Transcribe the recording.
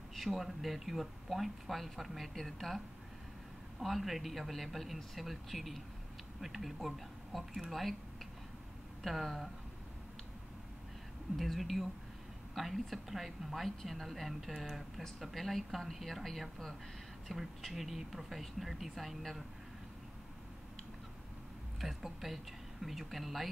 Sure that your point file format is the already available in Civil 3D. It will good. Hope you like this video. Kindly subscribe my channel and press the bell icon. Here I have a Civil 3D professional designer Facebook page which you can like.